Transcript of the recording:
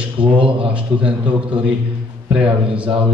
Škôl a študentov, ktorí prejavili záujem.